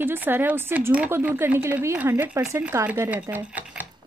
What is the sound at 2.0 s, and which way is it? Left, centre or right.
Speech, right.